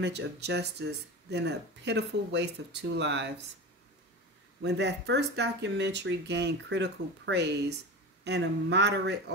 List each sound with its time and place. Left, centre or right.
0.0 s speech: right
4.6 s speech: right